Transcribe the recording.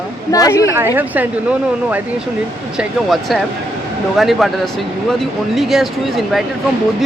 Boss, even I have sent you. No. I think you should need to check your WhatsApp. दोघांनी पाठवलं. So you are the only guest who is invited from both the.